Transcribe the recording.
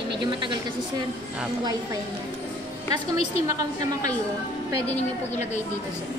Medyo matagal kasi, sir, yung wifi niya. Tapos kung may Steam account naman kayo, pwede ninyo pong ilagay dito, sir.